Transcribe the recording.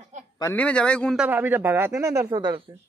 पन्नी में जब ही गूंदता भाभी, जब भगाते ना इधर से उधर से।